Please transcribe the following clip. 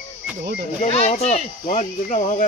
वहाँ जितना वहाँ।